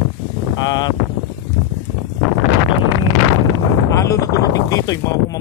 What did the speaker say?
At itong alon na dumating dito, yung mga